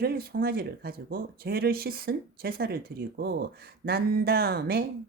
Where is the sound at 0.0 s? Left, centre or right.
Right.